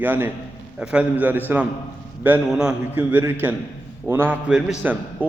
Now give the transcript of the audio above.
Yani Efendimiz Aleyhisselam ben ona hüküm verirken ona hak vermişsem o